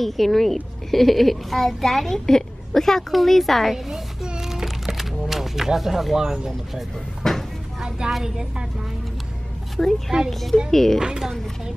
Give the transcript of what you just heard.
You can read. Daddy? Look how cool these are. I don't know. You have to have lines on the paper. Daddy, this has lines. Look how Daddy, this has cute. lines on the paper.